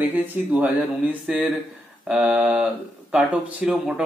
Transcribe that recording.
দেখেছি 2019-এর cut off ছিল।